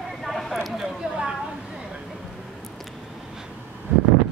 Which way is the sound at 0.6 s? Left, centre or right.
Centre.